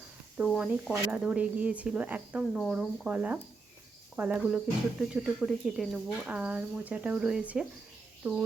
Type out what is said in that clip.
তো অনেক কলা ধরে গিয়েছিল, একদম নরম কলা। কলাগুলোকে ছোট্ট ছোটো করে কেটে নেবো। আর মোচাটাও রয়েছে। তো।